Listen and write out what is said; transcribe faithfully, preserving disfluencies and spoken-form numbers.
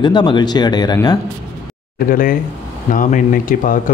மிகுந்த மகிழ்ச்சி அடைகிறேங்க. நாம் இன்னைக்கு பார்க்க.